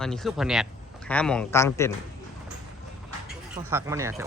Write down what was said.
อันนี้คือแผนกหาหม่องกางเต็นท์ มาคักมาเนี่ยแต่